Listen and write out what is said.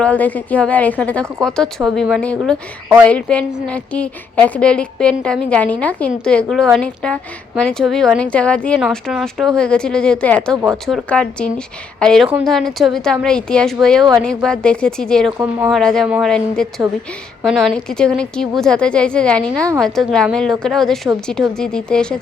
দেখে কি হবে। আর এখানে দেখো কত ছবি, মানে এগুলো অয়েল পেন্ট নাকি অ্যাক্রেলিক পেন্ট আমি জানি না, কিন্তু এগুলো অনেকটা মানে ছবি অনেক জায়গা দিয়ে নষ্ট নষ্টও হয়ে গেছিলো, যেহেতু এত বছরকার জিনিস। আর এরকম ধরনের ছবি তো আমরা ইতিহাস বইয়েও অনেকবার দেখেছি যে এরকম মহারাজা মহারানীদের ছবি, মানে অনেক কিছু এখানে কি বোঝাতে চাইছে জানি না, হয়তো গ্রামের লোকেরা ওদের সবজি টবজি দিতে এসেছে।